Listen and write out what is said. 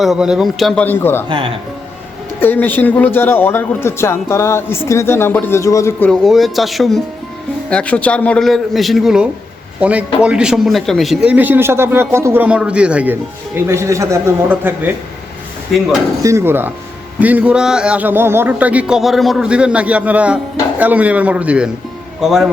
হবে না এবং টেম্পারিং করা। হ্যাঁ। এই মেশিনগুলো যারা অর্ডার করতে চান তারা স্ক্রিনে দেওয়া নাম্বারটিতে যোগাযোগ করে OA 40104 মডেলের মেশিনগুলো অনেক কোয়ালিটি সম্পূর্ণ একটা মেশিন। এই মেশিনের সাথে আপনারা কত গোড়া মোটর দিয়ে থাকেন? এই মেশিনের সাথে আপনার মোটর থাকবে 3 গোড়া। 3 গোড়া। 3 গোড়া। আসা মোটরটা কি কভারের মোটর দিবেন নাকি আপনারা অ্যালুমিনিয়ামের মোটর দিবেন? কভারের।